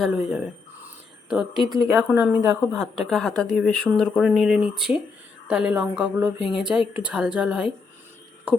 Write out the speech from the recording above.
ঝাল হয়ে যাবে। তো তিতলিকে এখন আমি দেখো ভাতটাকে হাতা দিয়ে বেশ সুন্দর করে নেড়ে নিচ্ছি, তাহলে লঙ্কাগুলো ভেঙে যায়, একটু ঝাল ঝাল হয়। খুব।